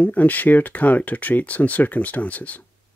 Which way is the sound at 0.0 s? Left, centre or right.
Left.